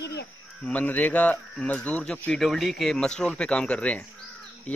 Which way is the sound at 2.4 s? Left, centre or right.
Centre.